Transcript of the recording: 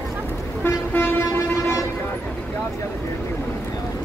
(no speech)